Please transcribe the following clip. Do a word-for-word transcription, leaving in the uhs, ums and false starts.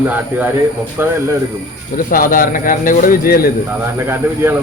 നാട്ടുകാര് മൊത്തം എല്ലാം എടുക്കും. ഒരു സാധാരണക്കാരന്റെ കൂടെ വിജയമല്ലേ ഇത്? സാധാരണക്കാരന്റെ വിജയമാണ്.